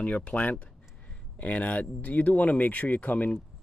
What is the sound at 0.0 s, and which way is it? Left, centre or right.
Speech, left.